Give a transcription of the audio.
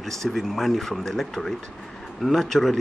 Receiving money from the electorate, naturally.